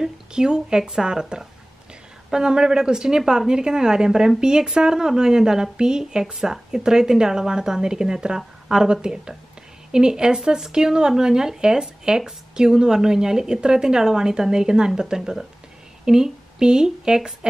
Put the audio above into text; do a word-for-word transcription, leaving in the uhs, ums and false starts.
Q X R എത്ര? അപ്പം നമ്മളിവിടെ ക്വസ്റ്റ്യനിൽ പറഞ്ഞിരിക്കുന്ന കാര്യം പറയാം. P X R എന്ന് പറഞ്ഞു കഴിഞ്ഞാൽ എന്താണ്? P X R ഇത്രയത്തിന്റെ അളവാണ് തന്നിരിക്കുന്നത്, എത്ര? അറുപത്തിയെട്ട്. ഇനി S S Q എന്ന് പറഞ്ഞു കഴിഞ്ഞാൽ S X Q എന്ന് പറഞ്ഞു കഴിഞ്ഞാൽ ഇത്രയത്തിന്റെ അളവാണ് ഈ തന്നിരിക്കുന്ന അൻപത്തൊൻപത്. ഇനി പി എക്സ്.